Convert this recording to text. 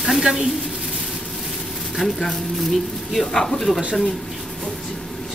カミカミカミカミ。いや、あ、ポテトが下に。